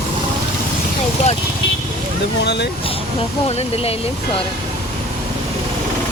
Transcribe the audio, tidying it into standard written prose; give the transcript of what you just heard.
My God. എന്റെ ഫോണല്ലേ? ഫോണുണ്ടല്ലേ അതില്, sorry.